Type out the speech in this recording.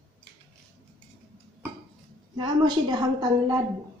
Naa mo siya dahang tanglad.